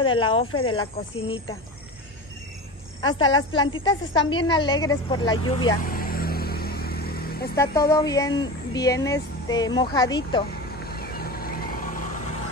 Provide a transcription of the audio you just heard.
De la Ofe de la cocinita. Hasta las plantitas están bien alegres por la lluvia. Está todo bien, bien mojadito.